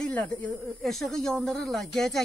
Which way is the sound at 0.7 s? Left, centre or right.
Centre.